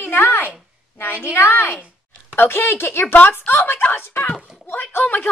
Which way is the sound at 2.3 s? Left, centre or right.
Left.